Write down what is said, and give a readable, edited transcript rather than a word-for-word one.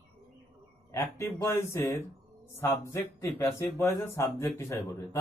Active ভয়েসের সাবজেক্টটি passive ভয়েসের subject হিসাবে বসবে।